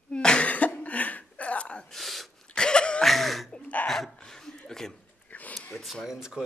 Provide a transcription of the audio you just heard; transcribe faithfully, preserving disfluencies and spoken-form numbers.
Okay, jetzt mal ganz kurz.